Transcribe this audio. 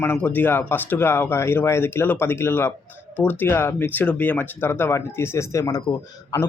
మనం కొద్దిగా ఫస్ట్గా ఒక 25 కిలోలు 10 కిలోల పూర్తిగా మిక్స్డ్ బియ్యం వచ్చిన తర్వాత వాటిని తీసేస్తే మనకు.